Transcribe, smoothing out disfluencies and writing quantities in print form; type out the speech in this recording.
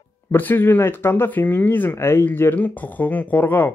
Бір сөзбен айтқанда, феминизм – әйелдердің құқығын қорғау.